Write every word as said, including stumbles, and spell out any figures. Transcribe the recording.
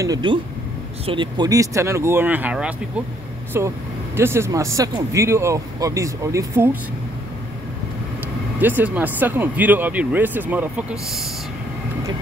To do. So the police tend to go around and harass people. So this is my second video of, of these of these fools. This is my second video of the racist motherfuckers. Okay.